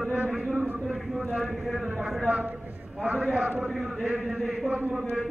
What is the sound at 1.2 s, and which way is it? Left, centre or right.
Speech, right.